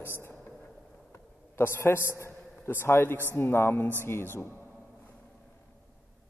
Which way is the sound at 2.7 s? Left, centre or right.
Left.